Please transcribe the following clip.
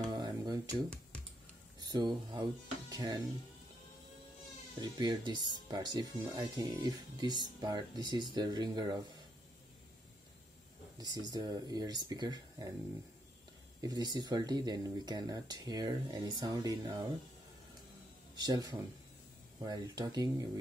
Now I'm going to show how you can repair these parts. If I think if this part, this is the ringer of, this is the ear speaker, and if this is faulty, then we cannot hear any sound in our cell phone while talking.